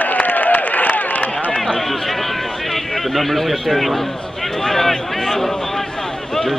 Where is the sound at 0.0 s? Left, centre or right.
Left.